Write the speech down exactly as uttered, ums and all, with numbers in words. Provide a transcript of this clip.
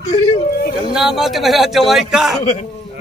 चलना मत मेरा जवाई का।